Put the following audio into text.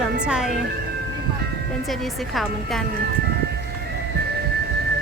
ลิมชัย เป็นเจดีย์สีขาวเหมือนกัน